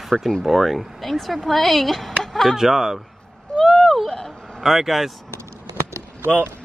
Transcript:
Freaking boring. Thanks for playing. Good job. Woo! All right, guys. Well,